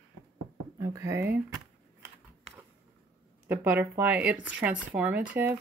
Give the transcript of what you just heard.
Okay. The butterfly, it's transformative.